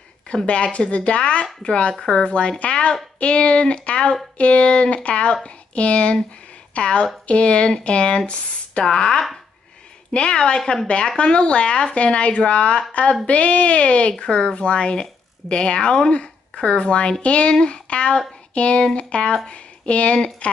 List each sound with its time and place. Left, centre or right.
0.5 s a woman's voice: left
14.2 s a woman's voice: centre